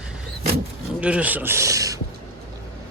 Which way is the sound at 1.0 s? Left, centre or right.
Centre.